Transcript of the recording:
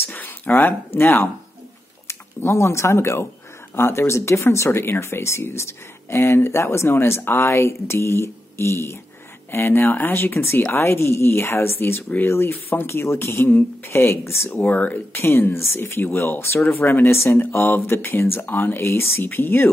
All right, now, long, long time ago, there was a different sort of interface used, and that was known as IDE. And now, as you can see, IDE has these really funky looking pegs, or pins, if you will, sort of reminiscent of the pins on a CPU.